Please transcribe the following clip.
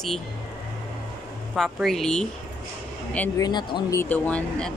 See properly. And we're not only the one.